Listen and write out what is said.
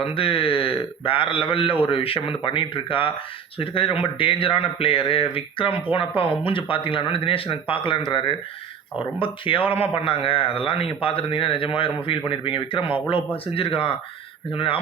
வந்து வேறு லெவலில் ஒரு விஷயம் வந்து பண்ணிகிட்டு இருக்கா. ஸோ இருக்கிறது ரொம்ப டேஞ்சரான பிளேயரு. விக்ரம் போனப்போ அவன் மூஞ்சி பார்த்தீங்களான்னு தினேஷ் எனக்கு பார்க்கலன்றாரு. அவர் ரொம்ப கேவலமாக பண்ணாங்க. அதெல்லாம் நீங்கள் பார்த்துருந்தீங்கன்னா நிஜமாவே ரொம்ப ஃபீல் பண்ணியிருப்பீங்க. விக்ரம் அவ்வளோ செஞ்சுருக்கான் சொன்னேன்.